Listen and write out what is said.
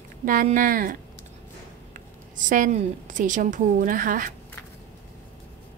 ด้านหน้า เส้นสีชมพูนะคะ